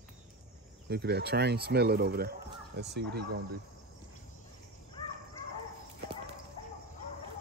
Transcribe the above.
Look at that train, smell it over there. Let's see what he gonna do.